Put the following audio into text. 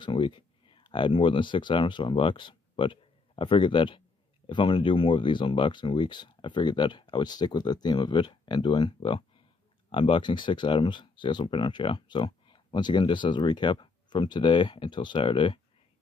Week, I had more than 6 items to unbox, but I figured that if I'm going to do more of these unboxing weeks, I figured that I would stick with the theme of it and doing, well, unboxing 6 items. So that's pretty much, yeah. So once again, just as a recap, from today until Saturday,